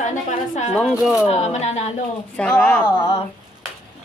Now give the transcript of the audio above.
Ano para sa Munggo. Mananalo. Sarap. Oo.